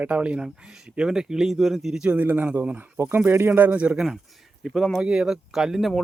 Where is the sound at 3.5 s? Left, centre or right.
Right.